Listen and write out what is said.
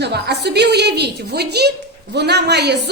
А собі уявіть, в воді вона має.